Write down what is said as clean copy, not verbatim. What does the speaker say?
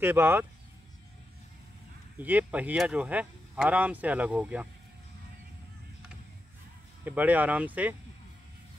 के बाद ये पहिया जो है आराम से अलग हो गया, ये बड़े आराम से।